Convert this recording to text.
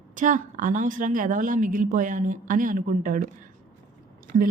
ఛ, అనవసరంగా ఎదవలా మిగిలిపోయాను అని అనుకుంటాడు.